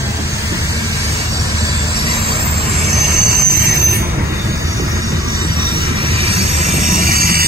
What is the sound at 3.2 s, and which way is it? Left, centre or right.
Train, right.